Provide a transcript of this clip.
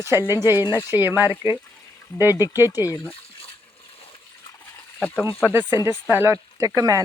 ശല്യം ചെയ്യുന്ന ഷീമാർക്ക് ഡെഡിക്കേറ്റ് ചെയ്യുന്നു. 10-30 സെൻറ്റ് സ്ഥലം ഒറ്റക്ക്.